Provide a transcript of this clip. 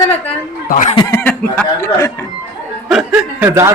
जा.